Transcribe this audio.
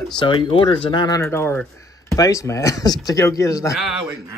So he orders a $900 face mask to go get his.